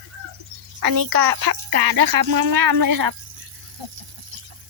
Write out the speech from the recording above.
อันนี้ก็ผักกาดนะครับงามๆเลยครับ